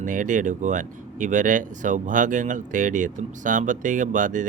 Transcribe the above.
നേടിയെടുക്കുവാൻ ഇവരെ സൗഭാഗ്യങ്ങൾ തേടിയെത്തും. സാമ്പത്തിക ബാധ്യത.